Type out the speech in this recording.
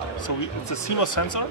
So it's a CMOS sensor.